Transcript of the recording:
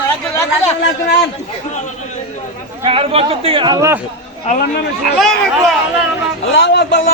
কার পক্ষ থেকে আল্লাহ, আল্লাহর নামে। আল্লাহু আকবার।